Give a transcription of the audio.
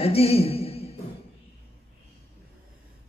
بعدي.